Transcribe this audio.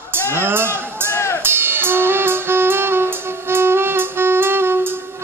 Jao.